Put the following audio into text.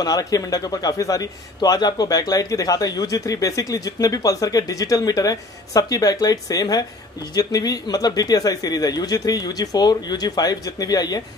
बना रखी है मिंडा के ऊपर काफी सारी। तो आज आपको बैकलाइट की दिखाते हैं। UG3 basically जितने भी पल्सर के डिजिटल मीटर हैं सबकी बैकलाइट सेम है, जितनी भी मतलब DTSI series है, UG3, UG4, UG5 जितनी भी आई है।